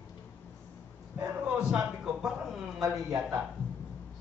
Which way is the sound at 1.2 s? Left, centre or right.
Centre.